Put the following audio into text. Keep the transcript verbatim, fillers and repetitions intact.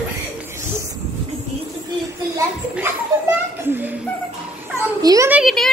இவங்க கிட்டயே.